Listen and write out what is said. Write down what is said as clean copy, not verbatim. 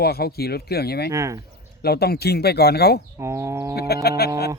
ว่าเขาขี่รถเครื่องใช่ไหม เราต้องชิงไปก่อนเขา อ๋อ